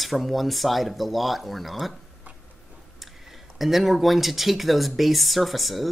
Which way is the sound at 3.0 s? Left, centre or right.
Centre.